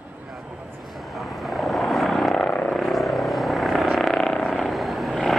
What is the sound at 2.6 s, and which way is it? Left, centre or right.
Vehicle, centre.